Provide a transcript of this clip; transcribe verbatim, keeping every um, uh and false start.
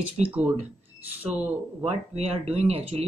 H P code. So what we are doing actually,